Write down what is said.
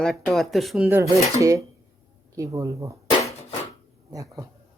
কালারটাও এত সুন্দর হয়েছে, কি বলবো। দেখো।